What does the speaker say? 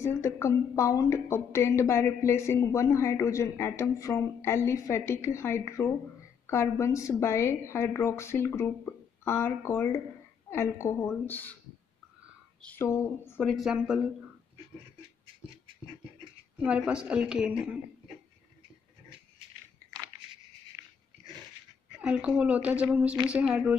The compound obtained by replacing one hydrogen atom from aliphatic hydrocarbons by hydroxyl group are called alcohols. So for example, हमारे पास alkane है। Alcohol होता है जब हम इसमें से हाइड्रोजन